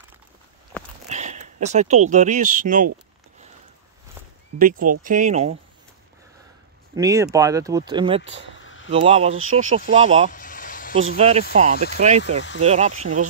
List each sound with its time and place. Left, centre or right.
1.0 s speech: right
4.6 s speech: right
7.0 s speech: centre
8.5 s a sound: left
8.9 s speech: right
10.3 s a sound: left
11.1 s speech: right